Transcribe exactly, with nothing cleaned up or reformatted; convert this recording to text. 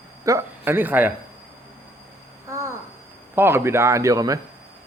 ก็อันนี้ใครอ่ะ พ่อ พ่อกับบิดาอันเดียวกันไหม